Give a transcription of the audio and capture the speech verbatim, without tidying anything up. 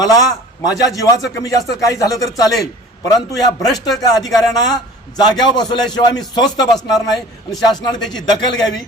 मला माझ्या जीवाचं कमी जास्त काही झालं तर चालेल, परंतु या भ्रष्ट अधिकाऱ्यांना जाग्यावर बसवल्याशिवाय मी स्वस्थ बसणार नाही आणि शासनाने त्याची दखल घ्यावी.